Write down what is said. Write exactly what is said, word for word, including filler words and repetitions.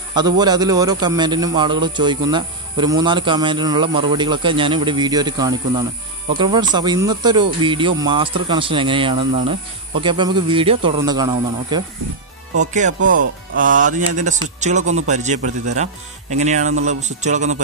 അതുപോലെ അതിൽ ഓരോ കമൻറ്റിനും ആളുകൾ ചോദിക്കുന്ന ഒരു മൂന്നാല് കമൻറ്റിനുള്ള മറുപടികളൊക്കെ ഞാൻ ഇവിടെ വീഡിയോ ആയിട്ട് കാണിക്കുന്നതാണ്. ഓക്കെ ഫ്രണ്ട്സ്, അപ്പോൾ ഇന്നത്തെ ഒരു video master connection എങ്ങനെയാണെന്നാണ്. Okay, അപ്പോൾ നമുക്ക് വീഡിയോ തുടർന്ന് കാണാവുന്നതാണ്. ഓക്കെ ഓക്കെ അപ്പോൾ അത് ഞാൻ ഇതിന്റെ സ്വിച്ചുകളൊക്കെ ഒന്ന് പരിചയപ്പെടുത്തി തരാം, എങ്ങനെയാണെന്നുള്ള സ്വിച്ചുകളൊക്കെ ഒന്ന്.